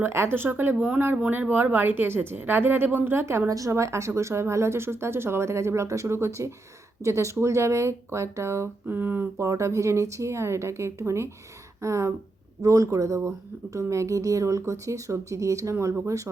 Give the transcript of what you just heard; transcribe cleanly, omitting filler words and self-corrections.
এত সকালে বোন আর বোনের বর বাড়িতে এসেছে। রাধে রাধে বন্ধুরা, কেমন আছো সবাই? আশা করি সবাই ভালো আছে, সুস্থ আছে। সকালবেলা কাছে ব্লগটা শুরু করছি। যেতে স্কুল যাবে, কয়েকটা পরোটা ভেজে নিচ্ছি আর এটাকে একটুখানি রোল করে দেবো। একটু ম্যাগি দিয়ে রোল করছি, সবজি দিয়েছিলাম অল্প করে।